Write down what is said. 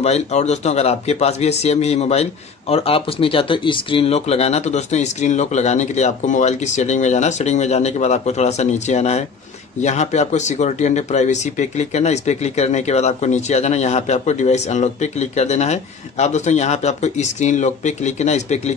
Mobile. और दोस्तों अगर आपके पास भी है सेम ही मोबाइल और आप उसमें चाहते हो स्क्रीन लॉक लगाना, तो दोस्तों स्क्रीन लॉक लगाने के लिए आपको मोबाइल की सेटिंग में जाना है। सेटिंग में जाने के बाद आपको थोड़ा सा नीचे आना है। यहाँ पे आपको security and privacy पे क्लिक करना है। इस पे क्लिक करने के बाद आपको नीचे आ जाना है। यहाँ पे आपको डिवाइस अनलॉक पे क्लिक कर देना है। आप दोस्तों यहाँ पे आपको स्क्रीन लॉक पे क्लिक करना है। इस पे क्लिक।